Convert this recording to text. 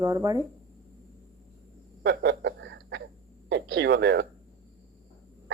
ঘর বাড়ি? কি বলেন?